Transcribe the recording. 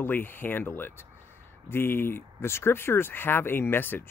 Handle it. The scriptures have a message.